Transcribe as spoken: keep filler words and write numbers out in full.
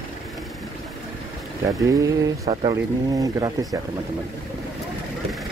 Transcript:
Jadi shuttle ini gratis ya teman-teman.